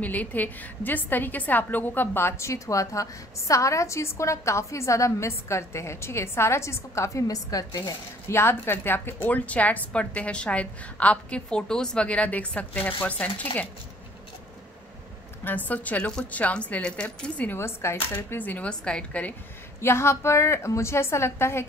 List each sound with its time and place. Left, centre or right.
0.0 s a woman's voice: left
7.5 s speech: left
8.3 s a woman's voice: left
15.4 s a woman's voice: left
17.5 s speech: left
18.7 s a woman's voice: centre
19.8 s a woman's voice: left